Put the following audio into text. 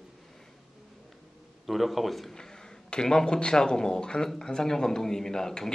노력하고 있어요. 갱맘 코치하고 뭐 한상용 감독님이나 경기.